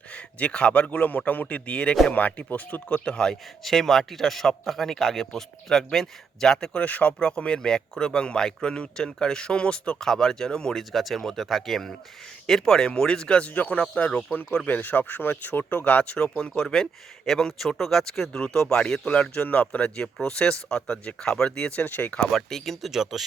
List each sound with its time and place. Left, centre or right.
0.1 s a man's voice: left
2.2 s speech: left
3.0 s speech: centre
3.6 s speech: centre
6.8 s speech: left
10.0 s speech: centre
10.9 s speech: centre
13.5 s speech: left
20.1 s speech: centre; by 22.1 s left
22.3 s speech: centre
22.9 s speech: centre